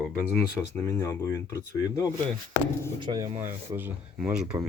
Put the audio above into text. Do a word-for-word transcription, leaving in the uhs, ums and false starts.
Бензонасос не міняв, бо він працює добре. Хоча я маю теж, можу поміняти.